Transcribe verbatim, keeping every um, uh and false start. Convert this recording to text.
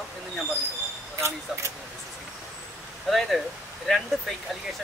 എന്ന് ഞാൻ പറഞ്ഞിട്ടുള്ളത്. അതാണ് ഈ സമയത്ത് ഞാൻ വിശ്വസിക്കുന്നത്. അതായത് രണ്ട് ഫേക്ക് അലിഗേഷൻ.